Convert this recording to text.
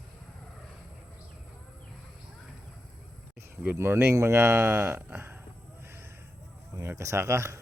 Good morning mga kasaka.